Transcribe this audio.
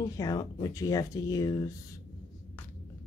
Count, which you have to use.